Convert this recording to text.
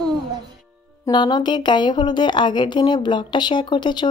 ননদের গায়ে হলুদের আগের দিনে ব্লগটা শেয়ার করতে।